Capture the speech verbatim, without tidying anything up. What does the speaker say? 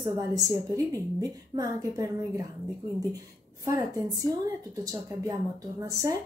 Questo vale sia per i bimbi ma anche per noi grandi, quindi fare attenzione a tutto ciò che abbiamo attorno a sé.